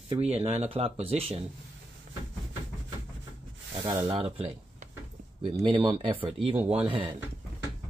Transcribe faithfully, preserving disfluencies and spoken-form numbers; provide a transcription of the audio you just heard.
Three and nine o'clock position, I got a lot of play with minimum effort, even one hand.